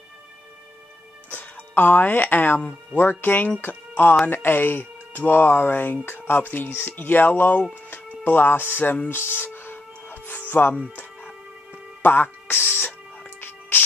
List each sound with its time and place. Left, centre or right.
1.3 s speech: left
9.1 s music: left
10.5 s speech: left
12.0 s speech: left
13.4 s music: left